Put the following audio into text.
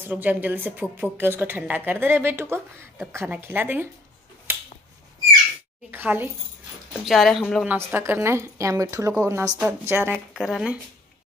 रुक जाए, हम जल्दी से फूक फूक के उसको ठंडा कर दे रहे बेटू को, तब खाना खिला देंगे। खा ली, अब जा रहे हैं हम लोग नाश्ता करने, या मिट्ठू लोग को नाश्ता जा रहे हैं कराने।